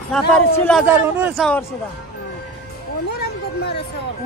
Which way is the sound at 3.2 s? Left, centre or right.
Left.